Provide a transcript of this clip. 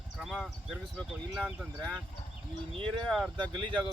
ಕ್ರಮ ಜರುಗಿಸ್ಬೇಕು. ಇಲ್ಲ ಅಂತಂದರೆ ಈ ನೀರೇ ಅರ್ಧ ಗಲೀಜಾಗೋ.